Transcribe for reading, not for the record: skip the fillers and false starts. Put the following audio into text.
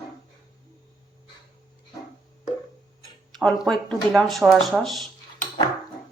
অল্প একটু দিলাম সোয়া সস।